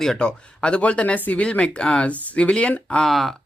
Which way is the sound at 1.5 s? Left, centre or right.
Left.